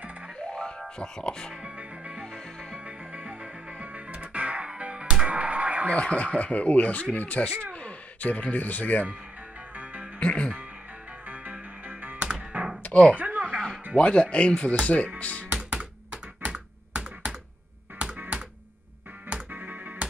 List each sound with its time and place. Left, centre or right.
0.4 s music: left
1.6 s music: right
5.9 s speech: left
10.1 s music: left
11.2 s music: right
12.2 s music: right
12.8 s speech: left
13.2 s chuckle: right
13.9 s speech: left
15.1 s music: left
15.5 s computer keyboard: right
17.9 s music: right
19.5 s music: right